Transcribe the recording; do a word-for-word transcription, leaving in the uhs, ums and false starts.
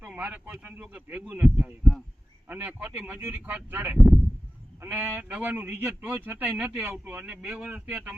તો મારે કોઈ સંજોગે ભેગું નથી થાય અને ખોટી મજૂરી ખર્ચ ચડે અને દવાનું રિઝલ્ટ તોય છતાંય નથી આવતું અને બે વર્ષ ત્યાં.